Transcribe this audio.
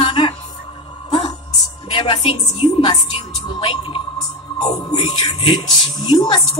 On Earth. But there are things you must do to awaken it. Awaken it? You must.